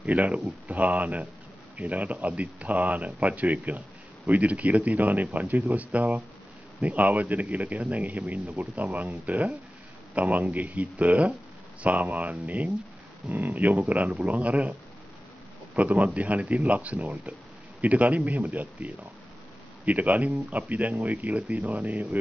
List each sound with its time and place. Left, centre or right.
0.0 s speech: right
13.3 s speech: right
14.0 s speech: right